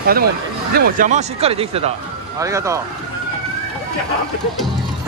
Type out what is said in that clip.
あ、でも邪魔はしっかりできてた。ありがとう。